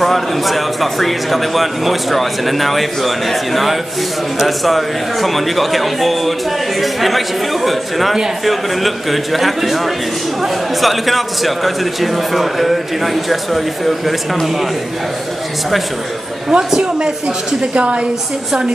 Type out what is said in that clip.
Pride of themselves. Like 3 years ago they weren't moisturising and now everyone is, you know. So come on, you've got to get on board. It makes you feel good, you know. You feel good and look good, you're happy, aren't you? It's like looking after yourself. Go to the gym, you feel good, you know, you dress well, you feel good. It's kind of like, it's special. What's your message to the guy who sits on